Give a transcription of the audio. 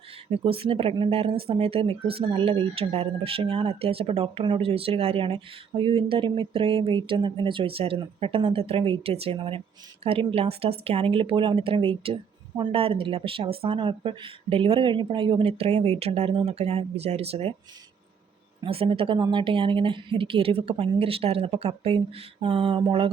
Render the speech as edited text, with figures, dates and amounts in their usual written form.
മിക്കൂസിന് pregnant ആയിരുന്ന സമയത്ത് മിക്കൂസിന് നല്ല വെയിറ്റ് ഉണ്ടായിരുന്നു. പക്ഷേ ഞാൻ അത്യാവശ്യം അപ്പോൾ ഡോക്ടറിനോട് ചോദിച്ചൊരു കാര്യമാണ്, അയ്യോ എന്തായാലും ഇത്രയും വെയിറ്റ് എന്ന് എന്നെ ചോദിച്ചായിരുന്നു. പെട്ടെന്ന് എന്താ ഇത്രയും വെയിറ്റ് വെച്ചേന്ന് അവന്. കാര്യം ലാസ്റ്റ് ആ സ്കാനിങ്ങിൽ പോലും അവന് ഇത്രയും വെയിറ്റ് ഉണ്ടായിരുന്നില്ല. പക്ഷേ അവസാനം അപ്പോൾ ഡെലിവറി കഴിഞ്ഞപ്പോൾ അയ്യോ അവന് ഇത്രയും വെയിറ്റ് ഉണ്ടായിരുന്നു എന്നൊക്കെ ഞാൻ വിചാരിച്ചത്. ആ സമയത്തൊക്കെ നന്നായിട്ട് ഞാനിങ്ങനെ എനിക്ക് എരിവൊക്കെ ഭയങ്കര ഇഷ്ടമായിരുന്നു. അപ്പോൾ കപ്പയും മുളകും.